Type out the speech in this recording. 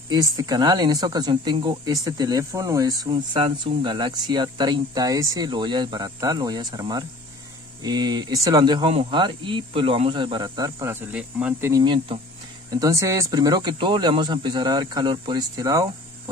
Este canal. En esta ocasión tengo este teléfono, es un Samsung Galaxy A30s. Lo voy a desbaratar, lo voy a desarmar. Este lo han dejado mojar y pues lo vamos a desbaratar para hacerle mantenimiento. Entonces, primero que todo le vamos a empezar a dar calor por este lado.